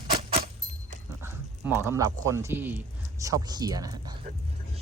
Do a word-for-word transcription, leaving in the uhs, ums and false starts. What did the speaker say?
เหมาะสำหรับคนที่ชอบเขี่ยนะฮะ